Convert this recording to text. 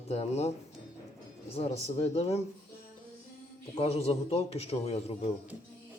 Темна. Зараз видавим. Покажу заготовки, з чого я зробив.